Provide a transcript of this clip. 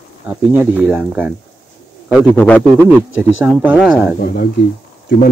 Apinya dihilangkan. Kalau dibawa turun ya jadi sampah lagi. Sampah lagi. Cuman.